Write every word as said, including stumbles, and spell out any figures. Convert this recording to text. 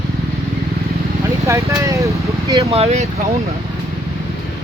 आणि काय काय गुटखे मावे खाऊन.